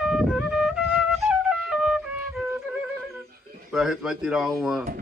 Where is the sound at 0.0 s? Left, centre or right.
Centre.